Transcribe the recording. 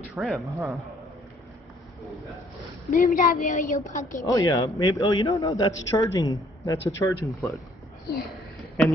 Trim, huh? Maybe that where you plug it. Oh yeah, maybe. Oh, you know, no, that's charging. That's a charging plug. Yeah. And